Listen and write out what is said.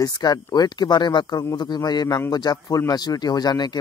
इसका वेट के बारे में बात करूँगा तो ये मैंगो जब फुल मैच्योरिटी हो जाने के